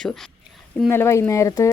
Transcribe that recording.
ഇന്നലെ വൈകുന്നേരത്ത്.